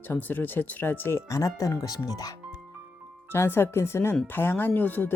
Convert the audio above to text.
점수를 제출하지 않았다는 것입니다. 존스 홉킨스는 다양한 요소들.